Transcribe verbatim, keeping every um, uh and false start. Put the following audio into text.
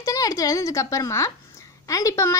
தனியாக எடுத்து எழுதுனதுக்கு அப்புறமா அண்ட் இப்போ.